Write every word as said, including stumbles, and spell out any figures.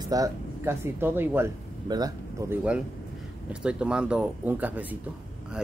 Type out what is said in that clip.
Está casi todo igual, ¿verdad? Todo igual. Estoy tomando un cafecito.